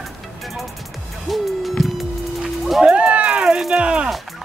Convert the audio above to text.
باينة.